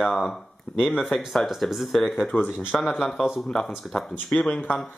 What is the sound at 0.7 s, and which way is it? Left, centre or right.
Speech, left.